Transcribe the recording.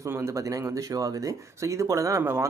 வந்து பார்த்தீங்கன்னா இங்கே வந்து ஷோ ஆகுது. ஸோ இது போல தான் நம்ம.